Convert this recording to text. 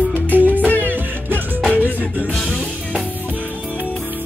I just hit the lotto.